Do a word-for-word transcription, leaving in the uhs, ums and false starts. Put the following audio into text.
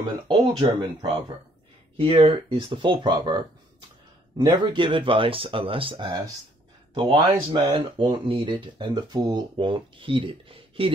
An old German proverb. Here is the full proverb. Never give advice unless asked. The wise man won't need it, and the fool won't heed it. Heed.